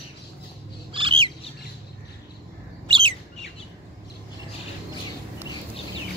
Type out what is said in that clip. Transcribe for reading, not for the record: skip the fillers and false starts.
(no speech)